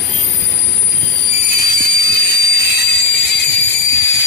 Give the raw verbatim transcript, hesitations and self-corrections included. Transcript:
(no speech)